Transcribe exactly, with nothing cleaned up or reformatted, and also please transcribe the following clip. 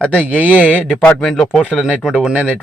అయితే ఏ ఏ డిపార్ట్మెంట్లో పోస్టులు అనేటువంటి ఉన్నాయి.